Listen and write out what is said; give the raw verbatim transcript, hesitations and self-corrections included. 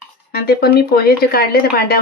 आणि ते पण मी पोहे जे काढले ते भांड्या.